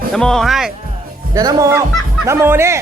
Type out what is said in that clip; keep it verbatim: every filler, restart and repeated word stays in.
นโมให้ เดี๋ยวนโมนโมนี่